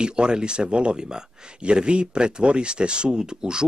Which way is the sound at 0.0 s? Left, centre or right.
Right.